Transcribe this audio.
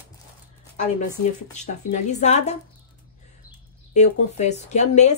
A lembrancinha está finalizada. Eu confesso que amei.